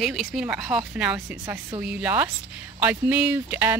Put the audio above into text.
It's been about half an hour since I saw you last. I've moved.